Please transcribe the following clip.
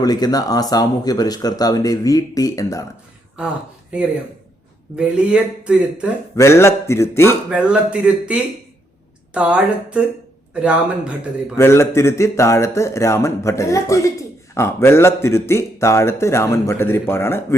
വിളിക്കുന്ന ആ സാമൂഹ്യ പരിഷ്കർത്താവിന്റെ VT എന്താണ്? എനിക്കറിയാം. വെളിയത്തുരുത്ത്. വെള്ളത്തിരുത്തി. വെള്ളത്തിരുത്തി താഴത്ത് രാമൻ ഭട്ടതിരിപ്പാട്. വെള്ളത്തിരുത്തി താഴത്ത് രാമൻ ഭട്ടതിരിപ്പാട്. വെള്ളത്തിരുത്തി താഴത്ത് രാമൻ ഭട്ടതിരിപ്പാടാണ്.